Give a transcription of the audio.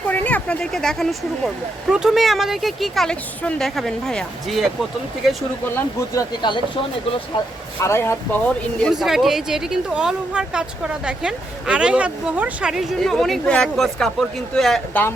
করে নিয়ে আপনাদেরকে দেখানো শুরু করব। প্রথমে আমাদেরকে কি কালেকশন দেখাবেন ভাইয়া? জি, প্রথম থেকে শুরু করলাম গুজরাটি কালেকশন। এগুলো 2.5 হাত বহর ইন্ডিয়ান। গুজরাটি, এই যে এটা কিন্তু অল ওভার কাজ করা দেখেন, 2.5 হাত বহর, শাড়ির জন্য অনেক ভালো হবে। এক গজ কাপড় কিন্তু দাম।